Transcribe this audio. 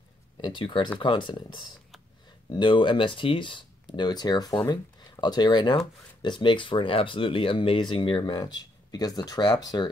And 2 cards of Consonance. No MSTs, no Terraforming. I'll tell you right now, this makes for an absolutely amazing mirror match because the traps are